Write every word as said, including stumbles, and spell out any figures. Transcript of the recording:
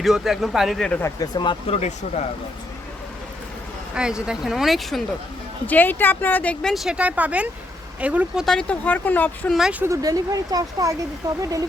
ভিডিওতে একদম পানির রেটে থাকতেছে মাত্র দেড়শো টাকা গজ। এই যে দেখেন, অনেক সুন্দর। যেইটা আপনারা দেখবেন সেটাই পাবেন। এগুলো প্রতারিত হওয়ার কোনো অপশন নাই, শুধু ডেলিভারি চার্জটা আগে দিতে হবে। ডেলিভারি।